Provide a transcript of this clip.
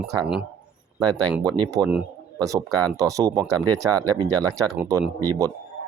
ขัง ได้แต่งบทนิพนธ์ประสบการณ์ต่อสู้ป้องกันประเทศชาติและวิญญาณรักชาติของตนมีบท